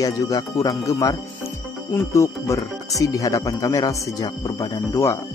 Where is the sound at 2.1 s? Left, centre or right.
Left.